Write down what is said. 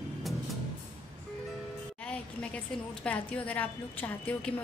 है कि मैं कैसे नोट्स बनाती हूँ। अगर आप लोग चाहते हो कि मैं